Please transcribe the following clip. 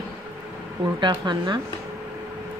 उल्टा खाना।